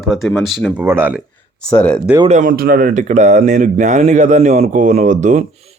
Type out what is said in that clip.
ప్రతి మనిషి నింపబడాలి. సరే, దేవుడు ఏమంటున్నాడంటే ఇక్కడ, నేను జ్ఞానిని కదా నీవు అనుకోనవద్దు.